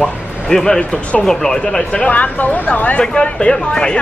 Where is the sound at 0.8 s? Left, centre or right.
Left.